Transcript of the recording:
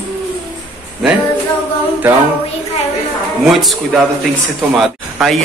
Né? Então, muitos cuidados têm que ser tomados. Aí.